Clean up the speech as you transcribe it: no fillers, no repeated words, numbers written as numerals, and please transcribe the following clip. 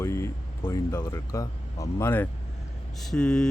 보인다 그럴까? 만만해.